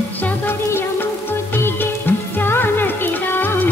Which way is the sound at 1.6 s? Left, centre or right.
Left.